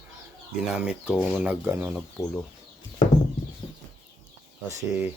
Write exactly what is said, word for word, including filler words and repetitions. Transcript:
Ginamit ko nag ano nagpulo. Kasi.